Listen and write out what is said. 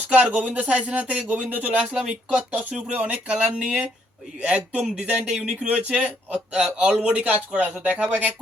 নমস্কার, গোবিন্দ সাইসেনা থেকে গোবিন্দ চলে আসলাম ইক্কত তসরের উপরে অনেক কালার নিয়ে। একদম ডিজাইনটা ইউনিক রয়েছে, অল বডি কাজ করা আছে। দেখাবো এক এক।